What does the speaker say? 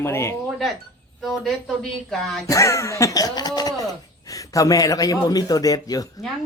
มื้อนี้ โอ้ ได้โตเด็ดโตดีกาจะลืมแม่เด้อ ถ้าแม่แล้วก็ยังบ่มีตัวเด็ดอยู่ ยัง